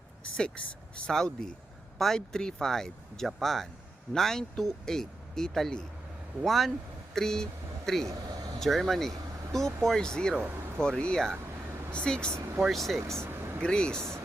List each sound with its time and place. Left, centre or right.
0.3 s speech: centre
12.5 s speech: centre
13.0 s vehicle: right
13.6 s speech: centre